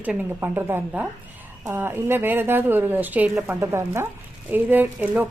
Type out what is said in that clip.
நீங்கள் பண்ணுறதா இருந்தால், இல்லை வேறு ஏதாவது ஒரு ஷேடில் பண்ணுறதா இருந்தால், இதர் எல்லோ.